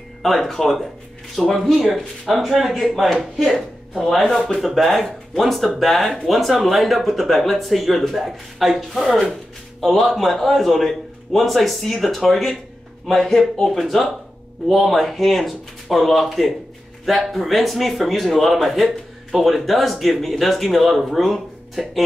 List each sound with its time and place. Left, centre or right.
0.2 s speech: centre